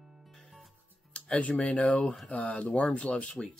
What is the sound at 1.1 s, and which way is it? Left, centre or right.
Music, left.